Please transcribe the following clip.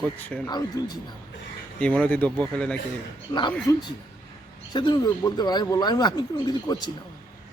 করছেন? আমি তুলছি না। ইমারতি দ্রব্য ফেলে নাকি? না, আমি তুলছি না। সে তুমি বলতে পারো, আমি বলবো আমি কোনো কিছু করছি না।